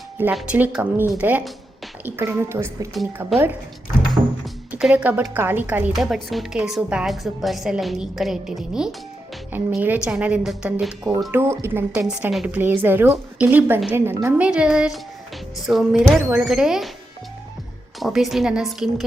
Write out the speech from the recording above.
ಇಲ್ಲಿ ಆ್ಯಕ್ಚುಲಿ ಕಮ್ಮಿ ಇದೆ. ಈ ಕಡೆನೂ ತೋರಿಸ್ಬಿಡ್ತೀನಿ ಕಬರ್ಡ್. ಈ ಕಡೆ ಕಬರ್ಡ್ ಖಾಲಿ ಖಾಲಿ ಇದೆ, but suit case, bags, purse ಎಲ್ಲ ಇಲ್ಲಿ ಈ ಕಡೆ ಇಟ್ಟಿದ್ದೀನಿ. ಆ್ಯಂಡ್ ಮೇಲೆ ಚೈನಾದಿಂದ ತಂದಿದ್ದ ಕೋಟು, ಇದು ನನ್ನ 10th standard blazer. ಇಲ್ಲಿ ಬಂದರೆ ನನ್ನ mirror. So mirror ಒಳಗಡೆ ಆಬ್ವಿಯಸ್ಲಿ ನನ್ನ ಸ್ಕಿನ್.